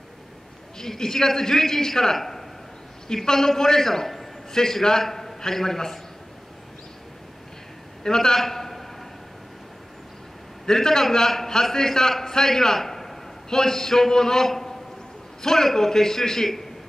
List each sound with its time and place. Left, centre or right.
0.7 s a man's voice: centre
8.0 s a man's voice: centre
10.6 s a man's voice: centre